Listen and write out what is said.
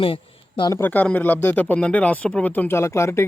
దాని ప్రకారం మీరు లబ్ధి అయితే పొందండి. రాష్ట్ర ప్రభుత్వం చాలా క్లారిటీ.